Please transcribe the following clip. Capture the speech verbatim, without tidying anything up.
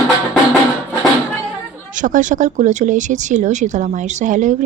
সকাল সকাল কুলো চলে এসেছিল শীতলা মায়ের। So hello.